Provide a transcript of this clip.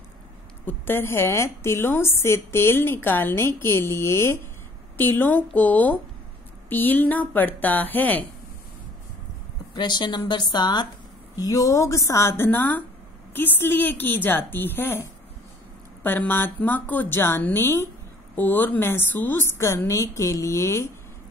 उत्तर है, तिलों से तेल निकालने के लिए तिलों को पीलना पड़ता है। प्रश्न नंबर 7, योग साधना किस लिए की जाती है? परमात्मा को जानने और महसूस करने के लिए।